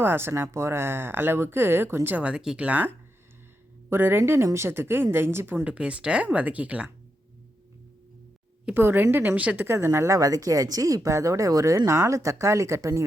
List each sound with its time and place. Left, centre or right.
0.0 s speech: right
3.8 s speech: right
5.6 s speech: centre
8.7 s speech: right
9.6 s speech: right